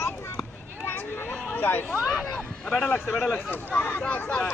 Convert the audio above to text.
বেটা লাগছে, বেটা লাগছে।